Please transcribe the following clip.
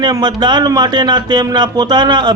મતદાન માટેના તેમના પોતાના.